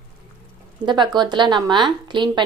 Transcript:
இந்த பக்குவத்தில் நம்ம க்ளீன் பண்ணி.